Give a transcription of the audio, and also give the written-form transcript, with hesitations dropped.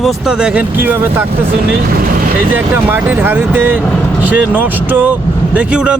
অবস্থা দেখেন কিভাবে থাকতেছে উনি। এই যে একটা মাটির হাঁড়িতে সে নষ্ট, দেখি উঠান।